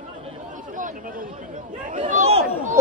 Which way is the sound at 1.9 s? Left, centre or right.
Right.